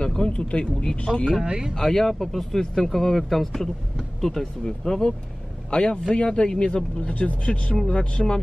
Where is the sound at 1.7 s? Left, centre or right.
Centre.